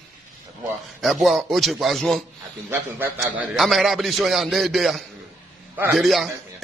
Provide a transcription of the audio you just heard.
Ebụọ o chekwa zụọ. Ama ere abụla isi onye ahụ ndị ede ya. Dere ya.